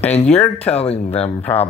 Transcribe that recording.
And you're telling them probably.